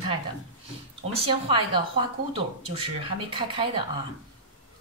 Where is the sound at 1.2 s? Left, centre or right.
Centre.